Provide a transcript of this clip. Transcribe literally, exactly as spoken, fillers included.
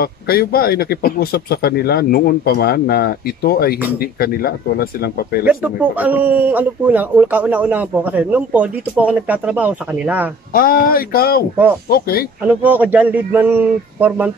Kayo ba ay nakipag-usap sa kanila noon pa man na ito ay hindi kanila at wala silang papeles na may Ganito po ang ano po na, kauna-una po kasi noon po dito po ako nagtatrabaho sa kanila. Ah, ikaw! Po. Okay. Ano po ako dyan, leadman foreman.